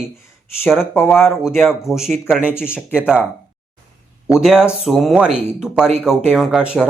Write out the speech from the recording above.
शरद पवार उद्या घोषित करण्याची शक्यता. उद्या सोमवारी दुपारी कवठेमहांकाळ शहर.